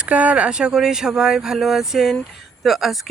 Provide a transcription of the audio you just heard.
নমস্কার, আশা করি সবাই ভালো আছেন। তো আজকে।